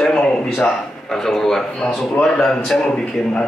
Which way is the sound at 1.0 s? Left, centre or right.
Centre.